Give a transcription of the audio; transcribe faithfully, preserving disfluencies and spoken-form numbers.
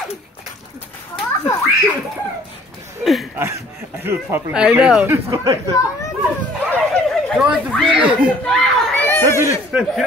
I, I do it properly. I know. Throw it to Felix. Stand, Felix, stand.